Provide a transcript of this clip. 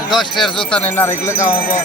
10 টাকার জুতা নেই না, এগুলো কাম হবো।